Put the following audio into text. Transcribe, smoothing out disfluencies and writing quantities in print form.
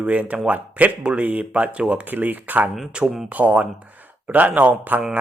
เวณจังหวัดเพชรบุรี ประจวบคีรีขันธ์ชุมพร ระนองพังงา